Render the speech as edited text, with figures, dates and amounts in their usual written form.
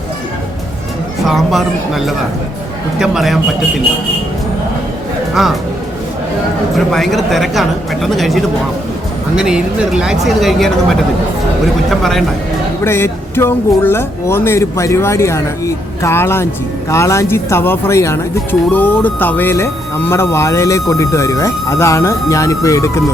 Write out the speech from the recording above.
സാമ്പാറും നല്ലതാണ്, കുറ്റം പറയാൻ പറ്റത്തില്ല. ഇവിടെ ഭയങ്കര തിരക്കാണ്, പെട്ടെന്ന് കഴിച്ചിട്ട് പോകണം. അങ്ങനെ ഇരുന്ന് റിലാക്സ് ചെയ്ത് കഴിക്കാനൊന്നും പറ്റത്തില്ല, ഒരു കുറ്റം പറയണ്ട. ഇവിടെ ഏറ്റവും കൂടുതൽ പോകുന്ന ഒരു പരിപാടിയാണ് ഈ കാളാഞ്ചി. കാളാഞ്ചി തവ ഫ്രൈ ആണ്. ഇത് ചൂടോട് തവയിൽ നമ്മുടെ വാഴയിലേക്ക് കൊണ്ടിട്ട് വരുവേ. അതാണ് ഞാനിപ്പോൾ എടുക്കുന്നത്.